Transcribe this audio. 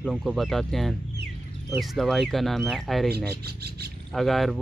लोगों को बताते हैं। उस दवाई का नाम है एरिनेक। अगर।